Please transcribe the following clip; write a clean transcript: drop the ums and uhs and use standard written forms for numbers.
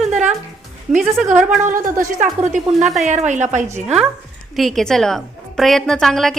सुंदरा, मी जसं घर बनवलं होतं तशीच आकृती पुन्हा तयार व्हायला पाहिजे. हां, ठीक आहे, चला, प्रयत्न चांगला.